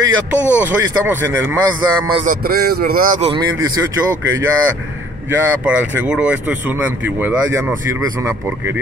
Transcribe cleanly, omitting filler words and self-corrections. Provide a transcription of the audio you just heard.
Y a todos, hoy estamos en el Mazda 3, ¿verdad? 2018, que ya para el seguro esto es una antigüedad, ya no sirve, es una porquería.